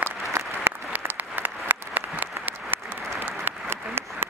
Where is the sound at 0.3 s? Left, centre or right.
Right.